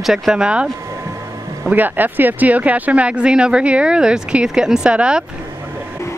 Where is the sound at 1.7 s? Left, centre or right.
Right.